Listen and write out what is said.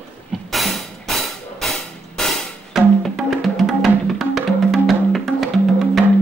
(no speech)